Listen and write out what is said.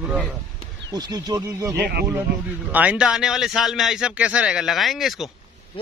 उसकी चोटी देखो, फूल है चोटी। आइंदा आने वाले साल में हाजी साहब कैसा रहेगा, लगाएंगे इसको?